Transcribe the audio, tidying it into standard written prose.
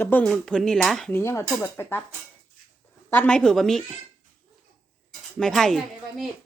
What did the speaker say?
ก็เบิ่งเพิ่นนี่ละนี่ยังเราโทรแบบไปตัด ไม้เผือบ่มี ไม้ไผ่ ไม้มีด